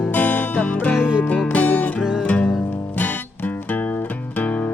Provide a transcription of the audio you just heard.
ทำไรพอเพลินเพลิน